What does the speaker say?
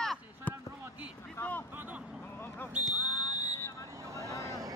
Eso era un robo aquí. ¿Listo? Toma, toma. Vale, amarillo, vale.